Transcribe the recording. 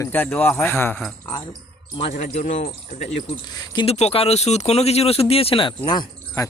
দেওয়া হয়। হ্যাঁ হ্যাঁ। আর মাছটার জন্য একটা লিকুইড। কিন্তু পোকার ওষুধ কোনো কিছুর ওষুধ দিয়েছেন আর? না।